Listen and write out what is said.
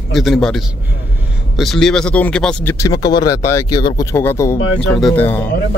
इतनी बारिश। तो इसलिए वैसे तो उनके पास जिप्सी में कवर रहता है कि अगर कुछ होगा तो कर देते हैं। हाँ।